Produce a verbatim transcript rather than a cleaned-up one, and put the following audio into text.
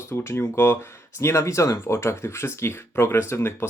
Uczynił go znienawidzonym w oczach tych wszystkich progresywnych.